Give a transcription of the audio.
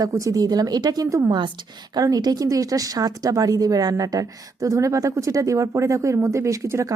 কুচি দিয়ে দিলাম। এটা কিন্তু মাস্ট, কারণ এটাই কিন্তু এটার স্বাদটা বাড়িয়ে দেবে রান্নাটার। তো ধনে পাতা কুচিটা দেওয়ার পরে দেখো এর মধ্যে বেশ কিছুটা।